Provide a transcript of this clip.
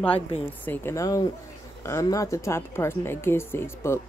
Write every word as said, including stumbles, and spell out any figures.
Like being sick, and I don't, I'm not the type of person that gets sick, but